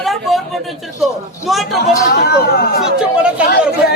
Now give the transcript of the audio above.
போர் போட்டு வச்சிருக்கோம், மோட்டர் போட்டு வச்சிருக்கோம், சுவிட்ச் போட தண்ணி வரும்.